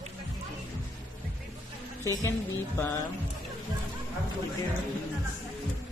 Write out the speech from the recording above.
Chicken bipa.